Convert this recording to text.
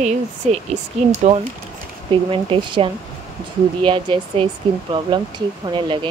Use से skin tone, pigmentation, झुर्रियाँ जैसे स्किन प्रॉब्लम ठीक होने लगे।